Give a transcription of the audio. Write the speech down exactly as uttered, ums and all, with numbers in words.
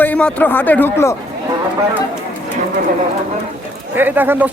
এইমাত্র হাটে ঢুকলো। এই দেখেন।